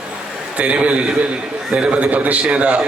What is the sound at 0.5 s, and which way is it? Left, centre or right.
A man's voice, right.